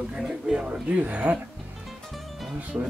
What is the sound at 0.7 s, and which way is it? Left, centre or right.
Speech, right.